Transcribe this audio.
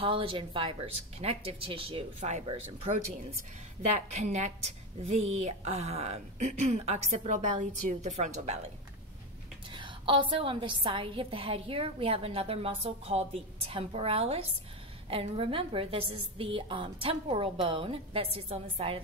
Collagen fibers, connective tissue fibers, and proteins that connect the occipital belly to the frontal belly. Also on the side of the head here, we have another muscle called the temporalis. And remember, this is the temporal bone that sits on the side of